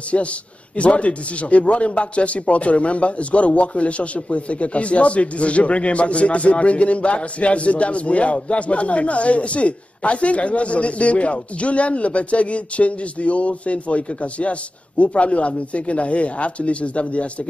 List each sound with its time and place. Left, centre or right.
0.1 s a man's voice: left